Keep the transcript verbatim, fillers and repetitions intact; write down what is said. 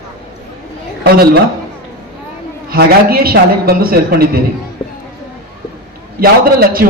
ಹೌದಲ್ವಾ? ಹಾಗಾಗಿಯೇ ಶಾಲೆಗೆ ಬಂದು ಸೇರ್ಕೊಂಡಿದ್ದೀರಿ. ಯಾವ್ದ್ರಲ್ಲಿ ಅಚೀವ್.